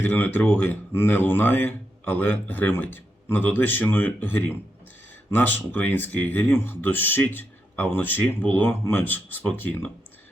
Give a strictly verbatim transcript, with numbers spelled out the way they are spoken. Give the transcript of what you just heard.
Повітряної тривоги не лунає, але гримить. Над Одещиною грім. Наш український грім дощить, а вночі було менш спокійно.